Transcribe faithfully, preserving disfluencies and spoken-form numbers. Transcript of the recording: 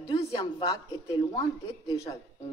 Deuxième vague était loin d'être déjà.